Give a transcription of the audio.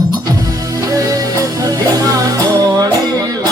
સધીમાં.